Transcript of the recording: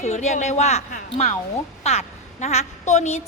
คือเรียกได้ว่าเหมาตัดนะคะ ตัวนี้